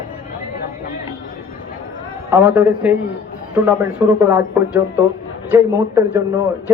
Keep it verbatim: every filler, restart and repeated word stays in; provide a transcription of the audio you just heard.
আমাদের সেই টুর্নামেন্ট শুরু করা আজ পর্যন্ত যেই মুহূর্তের জন্য।